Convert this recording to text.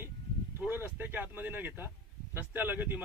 थोडं रस्त्याच्या आतमध्ये न घेता रस्त्यालगत.